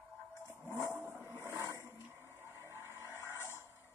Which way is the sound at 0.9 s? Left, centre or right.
Right.